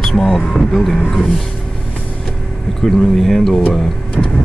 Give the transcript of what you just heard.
Small of a building, we couldn't really handle.